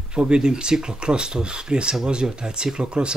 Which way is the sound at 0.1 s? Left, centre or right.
Right.